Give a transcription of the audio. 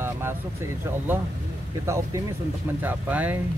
Masuk sih insya Allah kita optimis untuk mencapai.